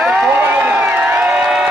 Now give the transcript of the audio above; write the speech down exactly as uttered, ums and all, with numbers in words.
போராட.